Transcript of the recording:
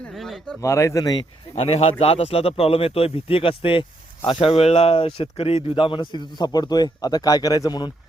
मारायचं नाही. आणि हा जात असला तर प्रॉब्लेम येतोय, भीती एक असते. अशा वेळेला शेतकरी द्विधा मनस्थितीत सापडतोय, आता काय करायचं म्हणून.